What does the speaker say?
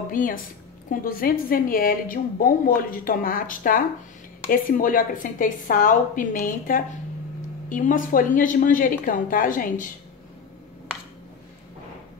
Abobrinhas com 200 ml de um bom molho de tomate, tá? Esse molho eu acrescentei sal, pimenta e umas folhinhas de manjericão, tá, gente?